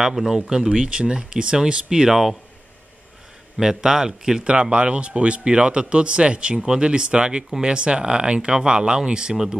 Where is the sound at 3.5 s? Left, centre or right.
Centre.